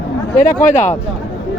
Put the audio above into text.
এটা কয় দাঁত?